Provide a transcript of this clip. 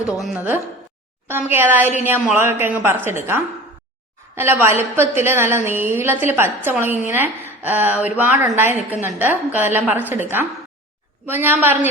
തോന്നുന്നത്. അപ്പം നമുക്ക് ഏതായാലും ഇനി ആ മുളകൊക്കെ അങ്ങ് പറിച്ചെടുക്കാം. നല്ല വലുപ്പത്തിൽ നല്ല നീളത്തിൽ പച്ചമുളക് ഇങ്ങനെ ഒരുപാടുണ്ടായി നിൽക്കുന്നുണ്ട്. നമുക്കതെല്ലാം പറിച്ചെടുക്കാം. അപ്പോൾ ഞാൻ പറഞ്ഞില്ലേ.